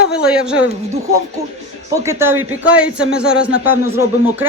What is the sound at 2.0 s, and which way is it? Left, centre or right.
Speech, centre.